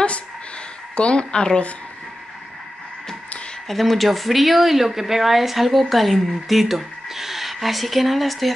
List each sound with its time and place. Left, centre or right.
0.9 s a woman's voice: left
3.6 s speech: centre